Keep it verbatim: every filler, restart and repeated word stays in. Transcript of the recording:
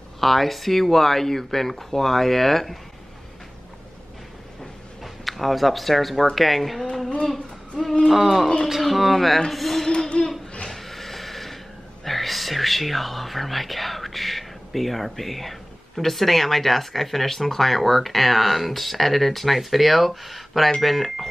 I see why you've been quiet. I was upstairs working. Oh, Thomas. There's sushi all over my couch. B R B. I'm just sitting at my desk. I finished some client work and edited tonight's video, but I've been